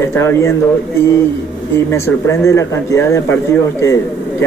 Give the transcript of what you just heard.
Estaba viendo y me sorprende la cantidad de partidos que